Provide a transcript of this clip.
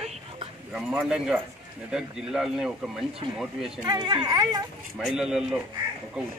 బ్రహ్మాండంగా మెదక్ జిల్లాలనే ఒక మంచి మోటివేషన్ చేసి మహిళలలో ఒక.